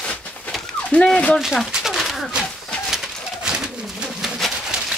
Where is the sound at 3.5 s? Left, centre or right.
Centre.